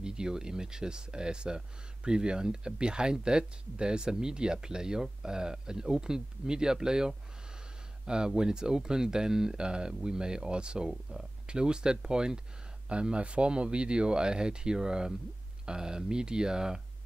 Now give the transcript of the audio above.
Video images as a preview, and behind that there's a media player, an open media player. When it's open, then we may also close that point. In my former video I had here a media.